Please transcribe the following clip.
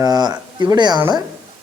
ഇവിടെയാണ്.